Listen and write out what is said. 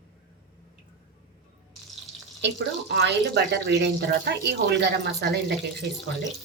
ఇప్పుడు oil butter వేడైన తర్వాత ఈ హోల్ గరం మసాలా ఇందులోకి వేసేసుకోండి.